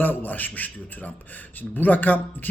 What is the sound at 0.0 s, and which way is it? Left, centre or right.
A man's voice, left.